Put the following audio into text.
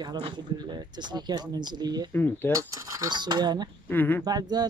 الكهرباء في التسليكات المنزلية. ممتاز. والصيانة. بعد ذلك.